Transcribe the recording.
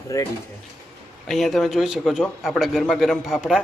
Ready છે. અહીંયા તમે જોઈ શકો છો, આપણા ગરમા ગરમ ફાફડા.